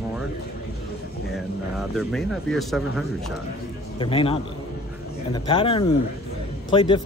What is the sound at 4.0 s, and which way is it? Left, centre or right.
A man's voice, centre.